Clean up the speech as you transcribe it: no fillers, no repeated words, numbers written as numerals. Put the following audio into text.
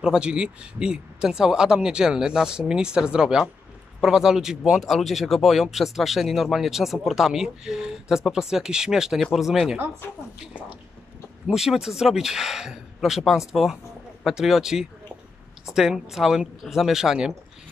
Wprowadzili i ten cały Adam Niedzielny, nasz minister zdrowia, wprowadza ludzi w błąd, a ludzie się go boją, przestraszeni, normalnie trzęsą portami. To jest po prostu jakieś śmieszne nieporozumienie. Musimy coś zrobić, proszę państwo, patrioci, z tym całym zamieszaniem.